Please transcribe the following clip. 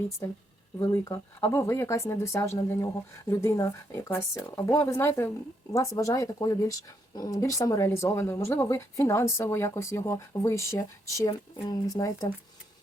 Відстань велика, або ви якась недосяжна для нього людина якась, або, ви знаєте, вас вважає такою більш самореалізованою. Можливо, ви фінансово якось його вище, чи, знаєте,